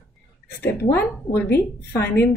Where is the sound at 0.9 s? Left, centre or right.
Left.